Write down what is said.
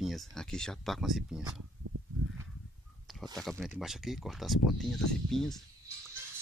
Aqui já tá com as cipinhas. Falta acabamento embaixo aqui, cortar as pontinhas das cipinhas.